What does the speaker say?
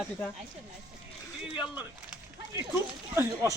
এই আল্লাহ, খুব।